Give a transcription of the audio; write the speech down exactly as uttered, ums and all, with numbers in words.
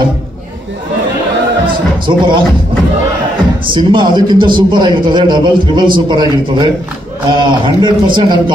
Super cinema ಅದಕ್ಕಿಂತ super ಆಗಿರ್ತದೆ, double triple super ಆಗಿರ್ತದೆ. Hundred percent.